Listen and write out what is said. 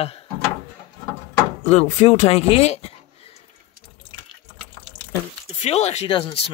Little fuel tank here. And the fuel actually doesn't smell.